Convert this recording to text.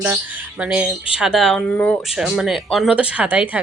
মানে সাদা অন্ন, মানে অন্ন তো সাদাই থাকে।